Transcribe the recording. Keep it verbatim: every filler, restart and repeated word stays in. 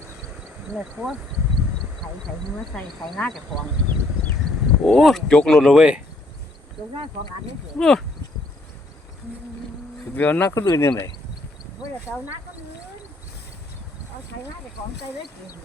แม่ครัว ไถไถเนื้อใส่ใส่หน้าเจ้าของ โอ้จกรถเลยเว้ย ลงหน้าของอันนี้เถอะ เออ สิไปเอานักคนอื่นยังไง บ่ได้เอาหน้าก็อื่น เอาไถหน้าเจ้าของใส่เลย